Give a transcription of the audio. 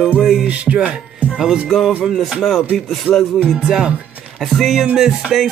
The way you strut. I was gone from the smile, peep the slugs when you talk. I see your mistakes.